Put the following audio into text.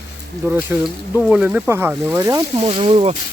До речі, доволі непоганий варіант, можливо.